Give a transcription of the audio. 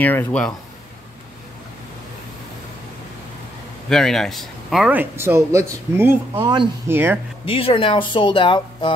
Here as well. Very nice. All right, so let's move on here. These are now sold out.